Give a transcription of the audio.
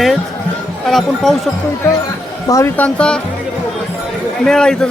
आहेत आणि आपण पाहू शकतो इथं भाविकांचा मेळा इथं.